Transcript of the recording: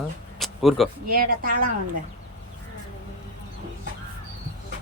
ఊరుకో. ఏడ తాళం ఉంది.